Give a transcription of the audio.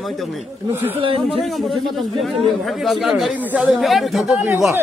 ꯅꯨꯡꯁꯤꯠꯁꯨ ꯂꯥꯛꯑꯦ, ꯅꯨꯡꯁꯤꯠ ꯃꯇꯝꯁꯨ ꯌꯧꯁꯤꯜꯂꯛꯑꯦꯕ꯫ ꯒꯥꯔꯤ ꯃꯆꯥ ꯂꯩ ꯃꯌꯥꯝꯗꯣ ꯊꯧꯗꯣꯛꯄꯤꯕ꯫